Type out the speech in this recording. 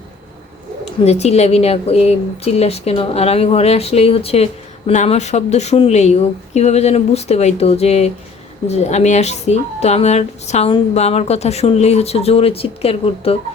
যে চিল্লাবি না, এ চিল্লাস কেন। আর আমি ঘরে আসলেই হচ্ছে মানে আমার শব্দ শুনলেই ও কীভাবে যেন বুঝতে পাইতো যে আমি আসছি। তো আমার সাউন্ড বা আমার কথা শুনলেই হচ্ছে জোরে চিৎকার করতো।